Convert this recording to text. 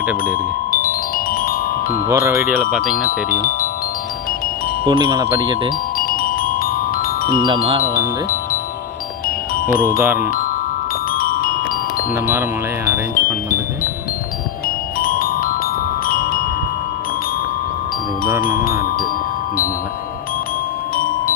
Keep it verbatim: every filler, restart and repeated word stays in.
எப்படி இருக்குது போடுற வீடியோவில் பார்த்தீங்கன்னா தெரியும். பூண்டிமலை படிக்கட்டு இந்த மாதிரி வந்து ஒரு உதாரணம். இந்த மாதிரி மலையை அரேஞ்ச் பண்ணதுக்கு ஒரு உதாரணமாக இருக்குது இந்த மலை.